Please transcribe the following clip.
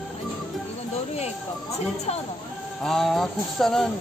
아니요, 이건 노르웨이 거 7,000원. 아, 국산은.